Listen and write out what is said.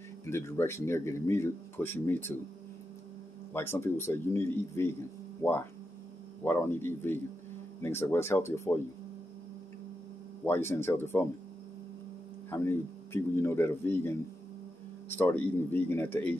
In the direction they're getting me to, pushing me to. Like some people say, you need to eat vegan. Why? Why do I need to eat vegan? And they can say, well, it's healthier for you. Why are you saying it's healthier for me? How many people you know that are vegan started eating vegan at the age